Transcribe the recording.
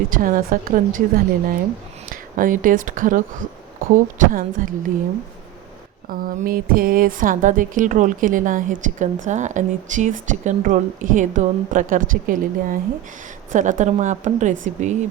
छान असा क्रंची झालेला आहे आणि टेस्ट खरं खूप छान झालेली आहे. मी इथे साधा देखील रोल केलेला आहे चिकनचा आणि cheese chicken roll हे दोन प्रकारचे केलेले आहे. चला तर मग आपण रेसिपी.